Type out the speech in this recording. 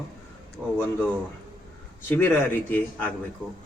ಒಂದು ಶಿಬಿರ ರೀತಿ ಆಗಬೇಕು.